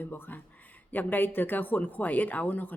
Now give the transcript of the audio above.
บ่ค่ะ อยากได้เตอก็ขวนขวายเฮ็ดเอาเนาะค่ะ